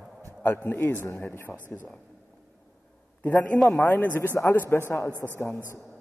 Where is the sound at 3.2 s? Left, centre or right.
Left.